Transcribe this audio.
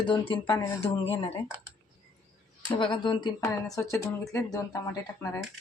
2-3 पाण्याने धुवून घेणार आहे. हे बघा, 2-3 पाण्याने स्वच्छ धुवून घेतले. 2 टमाटे टाकणार आहे.